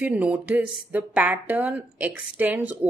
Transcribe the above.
If you notice, the pattern extends